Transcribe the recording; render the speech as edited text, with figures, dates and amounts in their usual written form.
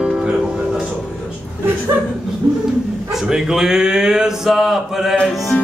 Agora vou cantar só para eles. Se uma inglesa aparece.